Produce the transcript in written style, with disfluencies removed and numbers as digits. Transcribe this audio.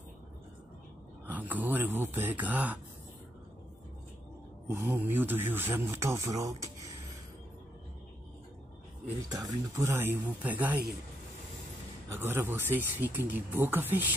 Agora eu vou pegar o Romildo José Motovlog. Ele tá vindo por aí, eu vou pegar ele. Agora vocês fiquem de boca fechada.